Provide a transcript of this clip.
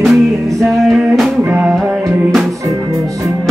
Anxiety, why are you so close to me?